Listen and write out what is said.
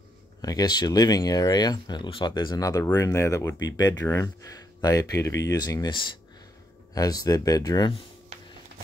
I guess your living area. It looks like there's another room there that would be bedroom. They appear to be using this as their bedroom.